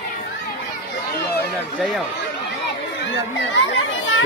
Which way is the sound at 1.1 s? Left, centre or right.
Left.